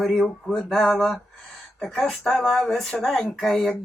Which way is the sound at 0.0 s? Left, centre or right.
Centre.